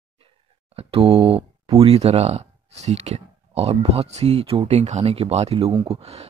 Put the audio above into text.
तो पूरी तरह सीख के और बहुत सी चोटें खाने के बाद ही लोगों को।